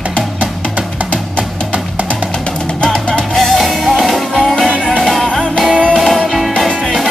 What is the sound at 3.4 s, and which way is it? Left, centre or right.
Music, centre.